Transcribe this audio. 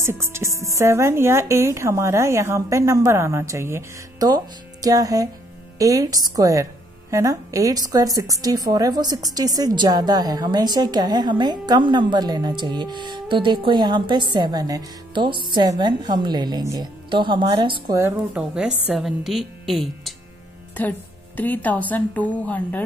7 या 8 हमारा यहाँ पे नंबर आना चाहिए। तो क्या है, 8 स्क्वायर है ना, 8 स्क्वायर 64 है, वो 60 से ज्यादा है। हमेशा क्या है, हमें कम नंबर लेना चाहिए। तो देखो यहाँ पे 7 है, तो 7 हम ले लेंगे। तो हमारा स्क्वायर रूट हो गया 78। 3200।